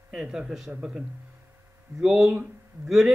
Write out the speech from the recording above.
Evet arkadaşlar, bakın. Yol görev.